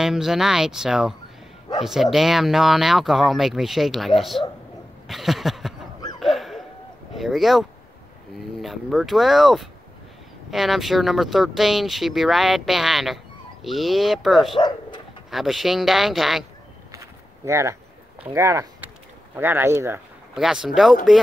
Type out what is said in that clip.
A night, so it's that damn non-alcohol make me shake like this. Here we go. Number 12. And I'm sure number 13, she'd be right behind her. Yippers. Abba shing dang tang. We got some dope being.